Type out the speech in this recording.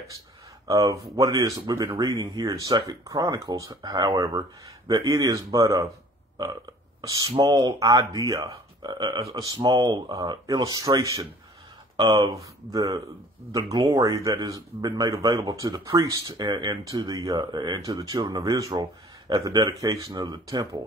Of what it is that we've been reading here in Second Chronicles, however, that it is but a small idea, a small illustration of the glory that has been made available to the priest and to the children of Israel at the dedication of the temple.